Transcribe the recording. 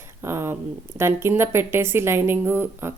దాని కింద పెట్టేసి లైనింగ్.